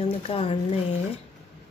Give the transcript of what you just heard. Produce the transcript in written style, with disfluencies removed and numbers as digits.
ഒന്ന് കാണണേ.